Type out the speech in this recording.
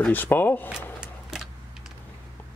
Pretty small.